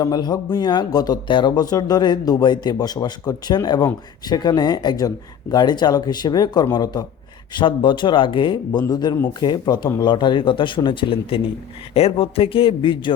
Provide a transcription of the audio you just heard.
মোজাম্মেল হক ভূঁইয়া গত ১৩ বছর ধরে দুবাইতে বসবাস করছেন এবং সেখানে একজন গাড়ি চালক হিসেবে কর্মরত। ৭ বছর আগে বন্ধুদের মুখে প্রথম লটারির কথা শুনেছিলেন তিনি। এরপর থেকে ২০ জন।